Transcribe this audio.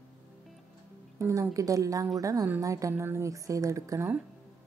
ഇനി നമുക്കിതെല്ലാം കൂടെ നന്നായിട്ട് തന്നെ ഒന്ന് മിക്സ് ചെയ്തെടുക്കണം.